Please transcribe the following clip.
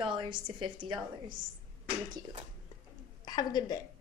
To $50. Thank you. Have a good day.